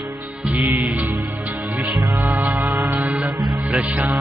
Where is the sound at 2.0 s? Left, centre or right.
Right.